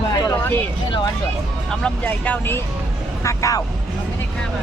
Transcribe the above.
จระเข้ ไม่ร้อนด้วย น้ำลำไยเจ้านี้59 มันไม่ได้ค่ามา